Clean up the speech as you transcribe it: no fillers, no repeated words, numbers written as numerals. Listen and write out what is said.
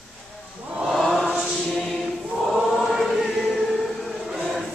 Watching for you.